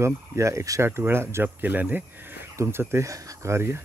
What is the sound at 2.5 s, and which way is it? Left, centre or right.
Speech, right.